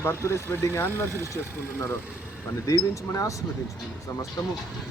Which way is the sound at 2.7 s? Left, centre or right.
Left.